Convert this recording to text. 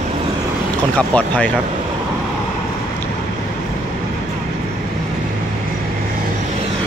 คนขับปลอดภัยครับ